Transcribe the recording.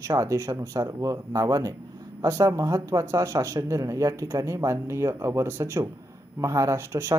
आदेशानुसार व नावाने असा महत्त्वाचा शासन निर्णय या ठिकाणी माननीय अवर सचिव, महाराष्ट्र शासन.